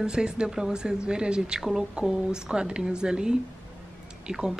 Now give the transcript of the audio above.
Não sei se deu pra vocês verem, a gente colocou os quadrinhos ali e comprou.